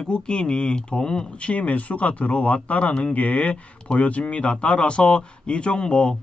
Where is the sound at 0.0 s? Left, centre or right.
Left.